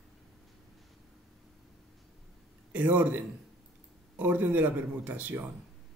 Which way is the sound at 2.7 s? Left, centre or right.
Right.